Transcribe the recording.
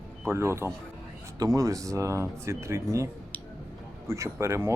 Польотом. Втомились за ці 3 дні. Куча перемог.